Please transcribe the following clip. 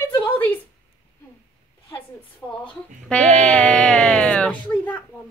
Do all these peasants for? Boo! Especially that one.